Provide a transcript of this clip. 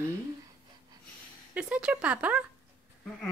Is that your papa?